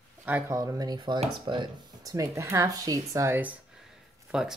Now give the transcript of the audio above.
I call it a mini flex, but to make the half sheet size flex.